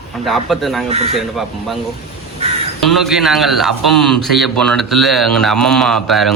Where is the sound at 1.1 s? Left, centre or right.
Centre.